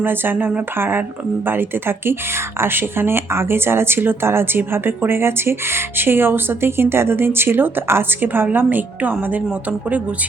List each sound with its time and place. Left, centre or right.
0.0 s speech: right